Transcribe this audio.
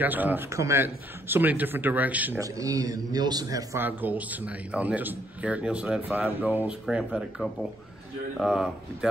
Guys come at so many different directions. Yep. And Nielsen had 5 goals tonight. Garrett Nielsen had 5 goals. Cramp had a couple. We